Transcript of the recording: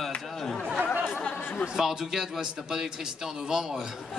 Enfin, en tout cas, toi, si t'as pas d'électricité en novembre.